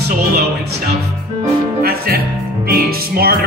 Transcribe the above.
Solo and stuff. I said being smarter.